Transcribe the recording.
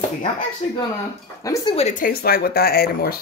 See, I'm actually gonna, let me see what it tastes like without adding more.